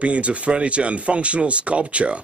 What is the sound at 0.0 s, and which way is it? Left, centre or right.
Speech, right.